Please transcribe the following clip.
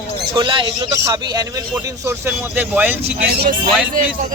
ছোলা, এগুলো তো খাবি। অ্যানিমেল প্রোটিন সোর্সের মধ্যে boil chicken, boil fish.